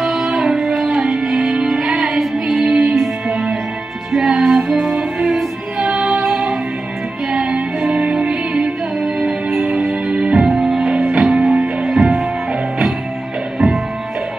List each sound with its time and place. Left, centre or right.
0.0 s music: centre
0.4 s music: centre